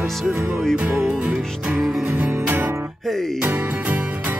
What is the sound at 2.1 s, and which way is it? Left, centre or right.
Music, right.